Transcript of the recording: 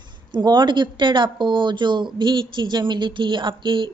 God gifted आपको जो भी चीज़ें मिली थी, आपकी।